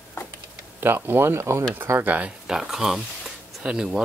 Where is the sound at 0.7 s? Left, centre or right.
Right.